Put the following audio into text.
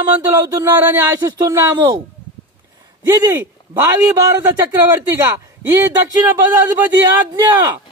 మంతులవుతున్నారని ఆశిస్తున్నాము. ఇది భావి భారత చక్రవర్తిగా ఈ దక్షిణ పదాధిపతి ఆజ్ఞ.